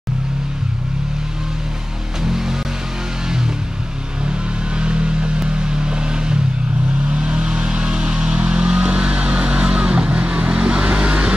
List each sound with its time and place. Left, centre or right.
2.2 s music: centre
4.3 s a sound: right
7.1 s vehicle: right